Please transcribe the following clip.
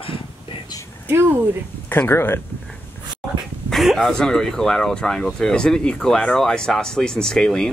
Bitch. Dude. Congruent. I was going to go equilateral triangle too. Isn't it equilateral, isosceles, and scalene?